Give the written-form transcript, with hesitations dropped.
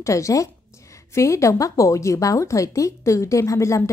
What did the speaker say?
Trời rét. Phía Đông Bắc Bộ dự báo thời tiết từ đêm 25.